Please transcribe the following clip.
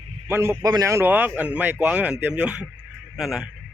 มันบ่เป็นหยังดอกอันไม้กวางหั่นเตรียมอยู่ นั่นน่ะ